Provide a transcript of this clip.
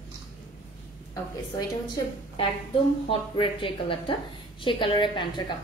ওকে, so এটা হচ্ছে একদম হট রেড যে কালারটা, সেই কালারের প্যান্টের কাপড়।